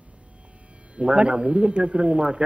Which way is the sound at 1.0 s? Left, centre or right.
Right.